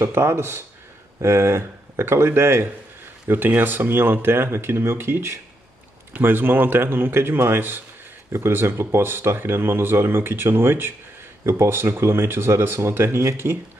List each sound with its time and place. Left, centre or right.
0.0 s speech: right